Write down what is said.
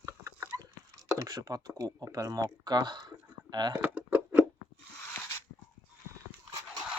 W tym przypadku Opel Mokka E.